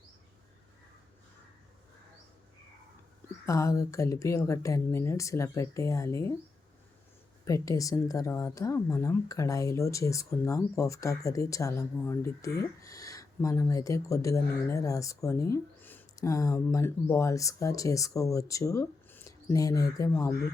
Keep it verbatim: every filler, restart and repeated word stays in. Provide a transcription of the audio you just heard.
బాగా కలిపి ఒక టెన్ మినిట్స్ ఇలా పెట్టేయాలి. పెట్టేసిన తర్వాత మనం కడాయిలో చేసుకుందాం. కోఫ్తా కర్రీ చాలా బాగుండిద్ది. మనమైతే కొద్దిగా నూనె రాసుకొని బాల్స్గా చేసుకోవచ్చు. నేనైతే మామూలు.